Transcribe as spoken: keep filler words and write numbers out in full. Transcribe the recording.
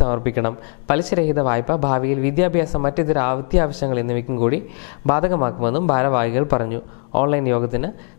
സമർപ്പിക്കണം. പലിശരഹിത വായ്പ ഭാവിയിൽ വിദ്യാഭ്യാസം, മറ്റിതര അത്യാവശ്യങ്ങൾ എന്നിവയ്ക്കും കൂടി ബാധകമാക്കുമെന്നും ഭാരവാഹികൾ പറഞ്ഞു. ഓൺലൈൻ യോഗത്തിന്.